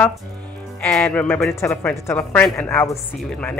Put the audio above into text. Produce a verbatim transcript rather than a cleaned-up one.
And remember to tell a friend to tell a friend, and I will see you in my next.